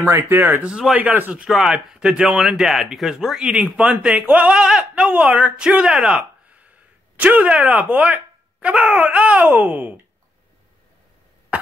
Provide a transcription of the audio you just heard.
Right there. This is why you got to subscribe to Dylan and Dad, because we're eating fun things. Whoa, whoa, whoa, no water. Chew that up. Chew that up, boy. Come on. Oh.